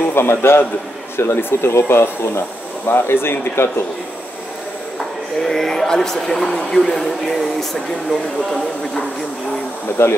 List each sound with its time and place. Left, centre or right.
0.1 s speech: left
5.4 s a man's voice: centre
10.0 s speech: left